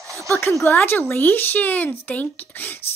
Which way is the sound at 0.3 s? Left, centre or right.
Left.